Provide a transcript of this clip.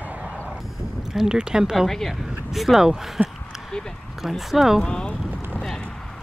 Under tempo. Right here. Slow. Keep it. Going slow. Slow, steady.